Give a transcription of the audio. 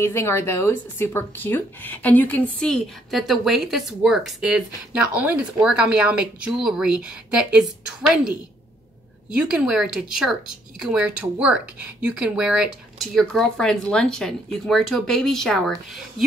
Amazing are those? Super cute. And you can see that the way this works is not only does OrigamiOW make jewelry that is trendy, you can wear it to church, you can wear it to work, you can wear it to your girlfriend's luncheon, you can wear it to a baby shower.